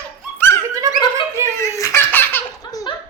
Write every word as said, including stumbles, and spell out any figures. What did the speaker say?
किती नखरे करते.